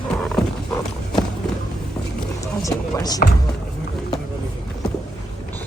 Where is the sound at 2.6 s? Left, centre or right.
Centre.